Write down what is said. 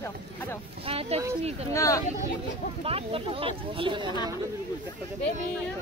हाँ, टच नहीं करो। ना।